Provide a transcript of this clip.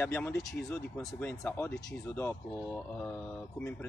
Abbiamo deciso, di conseguenza ho deciso dopo, come imprenditore